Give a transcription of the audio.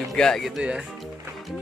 Juga gitu ya.